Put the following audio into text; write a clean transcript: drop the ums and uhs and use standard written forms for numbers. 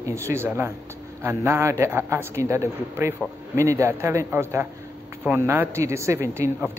in Switzerland. And now they are asking that they should pray for. Meaning they are telling us that from now till the 17th of